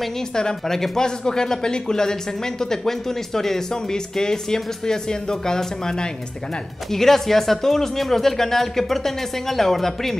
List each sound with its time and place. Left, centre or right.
0.4 s speech: centre